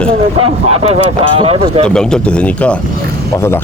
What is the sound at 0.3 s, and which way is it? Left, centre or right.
Speech, right.